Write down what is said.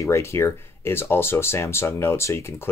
Right here is also Samsung Notes, so you can click.